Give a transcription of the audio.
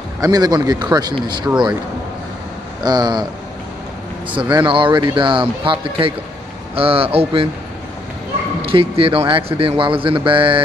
I mean they're going to get crushed and destroyed. Savannah already done popped the cake open, kicked it on accident while it's in the bag.